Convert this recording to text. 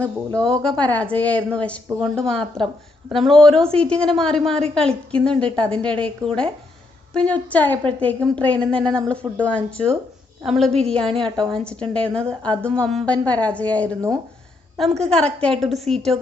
ഭൂലോക പരാജയമായിരുന്നു വിശപ്പ് കൊണ്ട് മാത്രം. അപ്പോൾ നമ്മൾ ഓരോ സീറ്റ് ഇങ്ങനെ മാറി മാറി കളിക്കുന്നുണ്ട് കേട്ടോ അതിന്റെ ഇടയിൽ കൂടെ. പിന്നെ ഉച്ചയായപ്പോഴത്തേക്കും ട്രെയിനിൽ നിന്ന് തന്നെ നമ്മൾ ഫുഡ് വാങ്ങിച്ചു. നമ്മൾ ബിരിയാണി ആട്ടോ വാങ്ങിച്ചിട്ടുണ്ടായിരുന്നത്. അതും വമ്പൻ പരാജയമായിരുന്നു. നമുക്ക് കറക്റ്റായിട്ടൊരു സീറ്റോ.